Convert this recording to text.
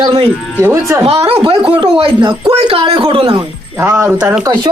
નહીં. એવું જ છે. મારો ભાઈ ખોટો હોય જ ના, કોઈ કાળે ખોટો ના હોય. હારું, તારે કશો.